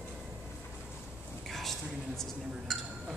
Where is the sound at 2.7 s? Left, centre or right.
Centre.